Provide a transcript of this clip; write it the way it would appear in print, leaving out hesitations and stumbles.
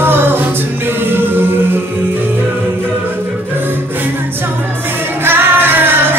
To me. And I don't think I